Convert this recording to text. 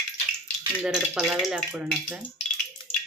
ಒಂದೆರಡು ಪಲಾವ್ ಎಲೆ ಹಾಕ್ಕೊಳ್ಳೋಣ ಫ್ರೆಂಡ್.